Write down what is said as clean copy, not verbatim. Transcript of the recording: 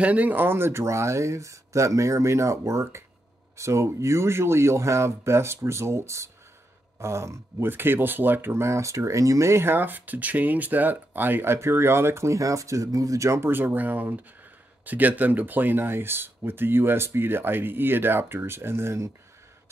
Depending on the drive, that may or may not work. So usually you'll have best results with CableSelector Master, and you may have to change that. I periodically have to move the jumpers around to get them to play nice with the USB to IDE adapters, and then